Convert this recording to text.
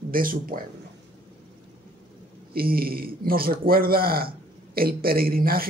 de su pueblo. Y nos recuerda el peregrinaje.